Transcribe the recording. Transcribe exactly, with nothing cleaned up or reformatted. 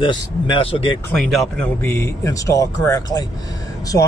This mess will get cleaned up and it'll be installed correctly. So.